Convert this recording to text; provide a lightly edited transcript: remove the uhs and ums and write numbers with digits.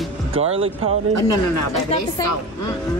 Garlic powder? Oh, no, no, no, baby. It's salt. Mm-mm.